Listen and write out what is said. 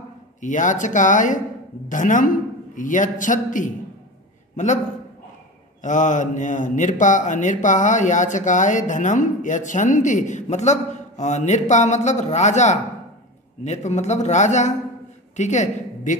याचकाय धनम यच्छति, मतलब नृपाः याचकाय धनम यच्छन्ति, मतलब नृपा मतलब राजा, नृप मतलब राजा, ठीक है।